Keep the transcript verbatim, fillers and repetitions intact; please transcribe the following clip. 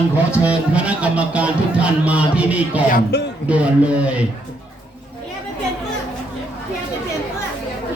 ขอเชิญคณะกรรมการทุกท่านมาที่นี่ก่อนด่วนเลย เฮียไปเปลี่ยนเสื้อ เฮียไปเปลี่ยนเสื้อ